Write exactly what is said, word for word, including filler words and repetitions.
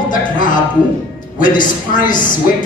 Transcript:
That Rahab, when the spies went.